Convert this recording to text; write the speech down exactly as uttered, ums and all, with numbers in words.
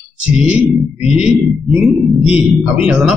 C V இங் கி அப்படின்னு எழுதுனா.